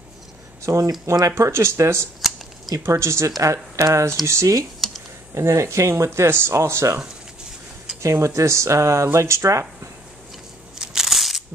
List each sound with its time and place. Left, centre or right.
0.6 s speech: right
1.3 s speech: right
8.0 s speech: right
10.8 s crushing: centre